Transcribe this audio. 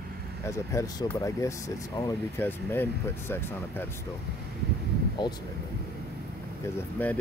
as a pedestal, but I guess it's only because men put sex on a pedestal, ultimately. Because if men